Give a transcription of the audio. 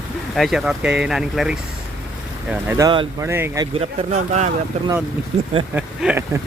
Ay, shout out kay Naning Clarice. Ayan, idol, morning. Ay, good afternoon pa, good afternoon.